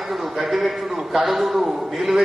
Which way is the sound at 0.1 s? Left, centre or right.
Centre.